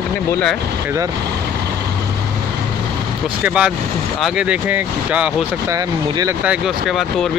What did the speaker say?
ने बोला है इधर। उसके बाद आगे देखें क्या हो सकता है। मुझे लगता है कि उसके बाद तो और भी।